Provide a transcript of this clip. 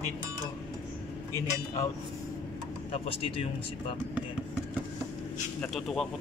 Dito, in and out. Tapos dito yung CPAP. Ayan. Natutukan ko.